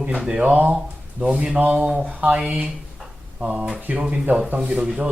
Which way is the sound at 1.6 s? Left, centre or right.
Right.